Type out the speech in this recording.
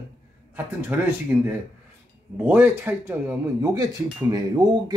같은 절연식인데 뭐의 차이점이냐면 요게 진품이에요.